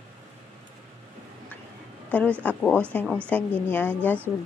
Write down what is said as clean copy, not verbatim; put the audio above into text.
Terus aku oseng-oseng gini aja sudah.